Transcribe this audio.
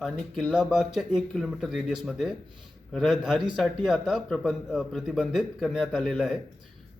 आणि किल्लाबागच्या 1 किलोमीटर रेडियसमध्ये रहदारीसाठी आता प्रतिबंधित करण्यात आलेलं आहे.